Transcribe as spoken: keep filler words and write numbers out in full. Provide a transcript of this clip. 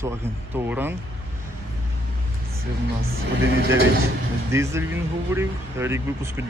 Volkswagen Touran. Це в нас один і дев'ять дизель, він говорив. Рік випуску.